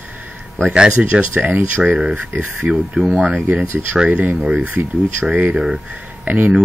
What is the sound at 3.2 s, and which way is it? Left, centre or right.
Speech, right.